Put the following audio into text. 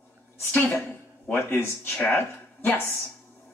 Stephen. What is Chad? Yes.